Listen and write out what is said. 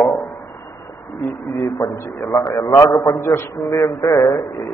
ఇది ఎలాగ పనిచేస్తుంది అంటే.